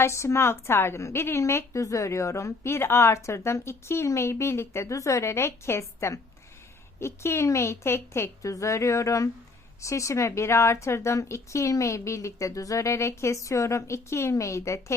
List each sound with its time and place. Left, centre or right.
0.0 s a woman's voice: left
8.4 s speech: left